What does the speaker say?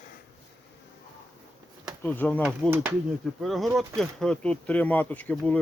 Тут же в нас були підняті перегородки, тут три маточки були.